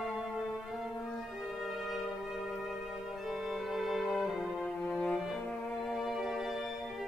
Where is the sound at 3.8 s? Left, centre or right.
Centre.